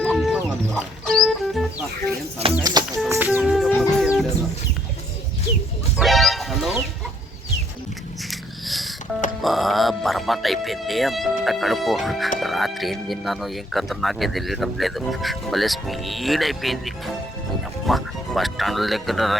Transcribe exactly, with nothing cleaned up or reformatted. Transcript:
ఇంట్లో వాళ్ళు. అబ్బా, ఏం తలకాయ నొప్పి అసలు, ఏం చెప్పాలో ఏం లేదు. హలో. అబ్బా, బరబాట్ అయిపోయింది అంత కడుపు. రాత్రి ఏం తిన్నానో ఏం కథ నాకే తెలియడం లేదు. భలే స్పీడ్ అయిపోయింది. అమ్మ, బస్ స్టాండ్ దగ్గర.